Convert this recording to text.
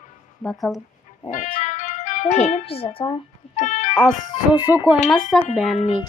Bakalım. Evet. Peynirli pizza tamam. Az sosu koymazsak beğenmeyeceğim.